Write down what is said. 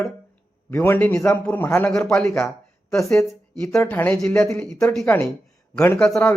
भिवंडी निजामपूर महानगरपालिका तसेच इतर ठाणे जिल्ह्यातील इतर ठिकाणी घनकचरा.